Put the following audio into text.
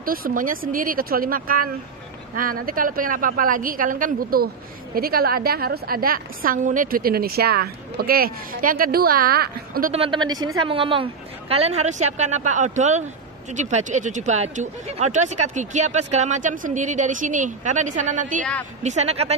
Itu semuanya sendiri kecuali makan. Nah, nanti kalau pengen apa-apa lagi kalian kan butuh. Jadi kalau ada harus ada sangune duit Indonesia. Oke, yang kedua, untuk teman-teman di sini saya mau ngomong, kalian harus siapkan apa? Odol, cuci baju, odol, sikat gigi apa segala macam sendiri dari sini. Karena di sana nanti, di sana katanya.